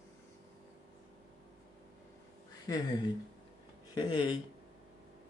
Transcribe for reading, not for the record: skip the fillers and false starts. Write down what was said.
Hej. Hej.